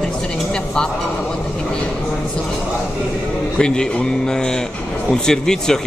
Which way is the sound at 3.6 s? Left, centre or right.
Centre.